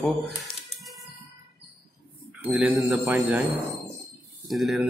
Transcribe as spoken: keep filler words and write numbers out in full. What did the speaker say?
இதுலேருந்து இந்த point join, இதுலேருந்து.